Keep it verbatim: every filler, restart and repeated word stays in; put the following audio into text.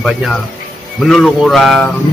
Banyak menolong orang.